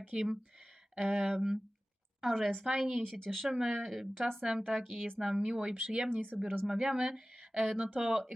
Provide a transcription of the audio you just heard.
Takim, że jest fajnie i się cieszymy czasem, tak, i jest nam miło i przyjemnie i sobie rozmawiamy, no to.